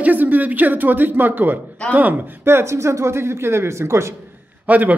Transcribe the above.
Herkesin bir kere tuvalete gitme hakkı var. Tamam mı? Berat şimdi sen tuvalete gidip gelebilirsin. Koş. Hadi bak.